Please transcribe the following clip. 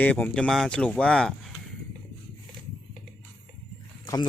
ผมจะมาสรุปว่า คำน